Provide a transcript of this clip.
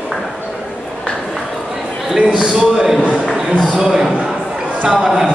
Lençóis, lençóis, sábanas.